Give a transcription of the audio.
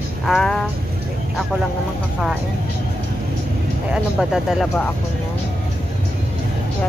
Ah, ako lang naman kakain. Ay, ano ba, dadala ba ako niyan? Kaya